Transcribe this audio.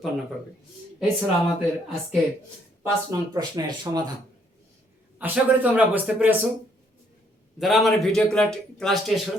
উৎপন্ন করবে। এই ছিল আমাদের আজকে 5 নং প্রশ্নের সমাধান। আশা করি তোমরা বুঝতে পেরেছো। যারা আমার ভিডিও ক্লাসটি শুরু